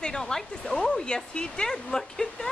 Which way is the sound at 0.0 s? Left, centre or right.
Centre.